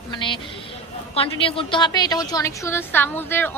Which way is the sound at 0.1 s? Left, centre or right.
Centre.